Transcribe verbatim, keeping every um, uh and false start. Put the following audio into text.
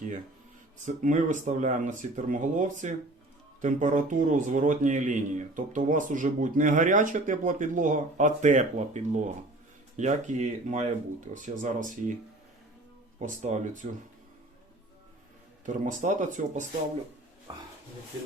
Є. Це- Ми виставляємо на цій термоголовці температуру зворотньої лінії. Тобто у вас вже буде не гаряча тепла підлога, а тепла підлога, як і має бути. Ось я зараз її поставлю, цю термостата цього поставлю.